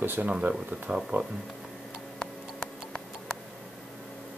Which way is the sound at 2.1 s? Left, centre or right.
Centre.